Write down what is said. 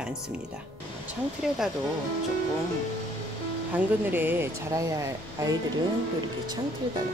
않습니다. 창틀에다도 조금 반그늘에 자라야 할 아이들은 또 이렇게 창틀에다.